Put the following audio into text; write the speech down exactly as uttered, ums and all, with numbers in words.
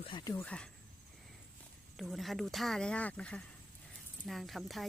ค่ะดูค่ะ ดูนะคะ ดูท่าและยากนะคะ นางทำท่า